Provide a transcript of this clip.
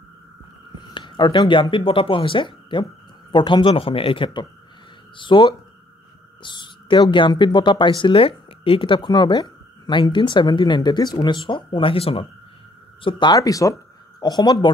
আৰু তেওঁ জ্ঞানপীঠ বঁটা পোৱা হৈছে, তেওঁ প্ৰথমজন অসমীয়া এই ক্ষেত্ৰত। চ' তেওঁ জ্ঞানপীঠ বঁটা পাইছিলে এই কিতাপখনৰ বাবে 1979, that is 1979 চনত। চ' তাৰপিছত অসমত।